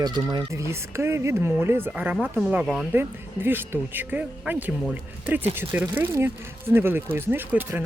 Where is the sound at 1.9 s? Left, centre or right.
Right.